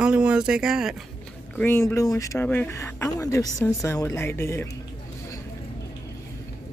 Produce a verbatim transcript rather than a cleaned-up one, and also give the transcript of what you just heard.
Only ones they got. Green, blue, and strawberry. I wonder if Sun Sun would like that.